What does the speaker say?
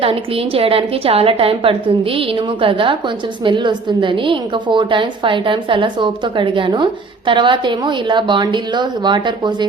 దాన్ని క్లీన్ చేయడానికి చాలా టైం పడుతుంది, ఇనుము కదా, కొంచెం స్మెల్ వస్తుందని ఇంకా 4 టైమ్స్ 5 టైమ్స్ అలా సోప్తో కడిగాను. తర్వాత ఏమో ఇలా బాండిల్లో వాటర్ పోసేసి.